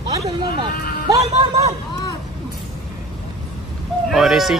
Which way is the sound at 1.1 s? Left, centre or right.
Centre.